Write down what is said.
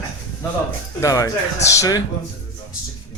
No dobra. Dawaj. Trzy.